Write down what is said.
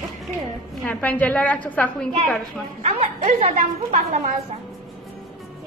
Hə, pəncərələri açıq saxlayın ki, qarışmasın. Amma öz adamını bağlamalısan.